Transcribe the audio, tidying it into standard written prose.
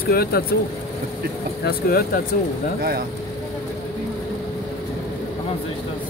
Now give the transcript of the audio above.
Gehört dazu. Das gehört dazu, ne? Ja, ja. Kann man sich das